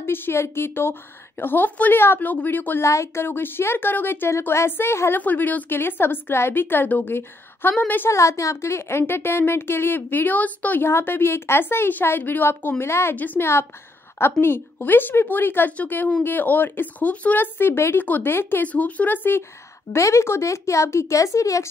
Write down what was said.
भी शेयर की। तो होपफुली आप लोग वीडियो को लाइक करोगे, शेयर करोगे, चैनल को ऐसे ही हेल्पफुल वीडियोस के लिए सब्सक्राइब भी कर दोगे। हम हमेशा लाते हैं आपके लिए एंटरटेनमेंट के लिए वीडियोस, तो यहाँ पे भी एक ऐसा ही शायद वीडियो आपको मिला है जिसमें आप अपनी विश भी पूरी कर चुके होंगे। और इस खूबसूरत सी बेटी को देख के, इस खूबसूरत सी बेबी को देख के आपकी कैसी रिएक्शन।